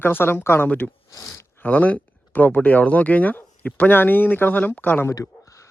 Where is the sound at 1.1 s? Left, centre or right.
Left.